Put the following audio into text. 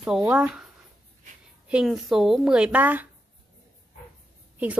Hình số 13. Hình số.